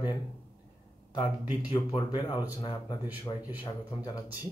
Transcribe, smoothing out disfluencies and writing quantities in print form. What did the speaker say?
তার দ্বিতীয় পর্বের আলোচনায় আপনাদের সবাইকে স্বাগতম জানাচ্ছি।